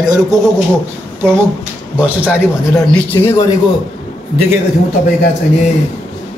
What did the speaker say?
अरू को को को को प्रमुख भ्रष्टाचारी भनेर लिस्टिङै गरेको देखेका थियौँ। तपाईँका चाहिँ।